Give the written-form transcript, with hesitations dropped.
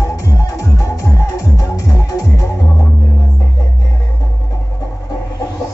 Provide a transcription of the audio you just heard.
(no speech)